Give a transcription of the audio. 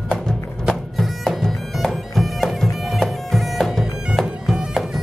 (no speech)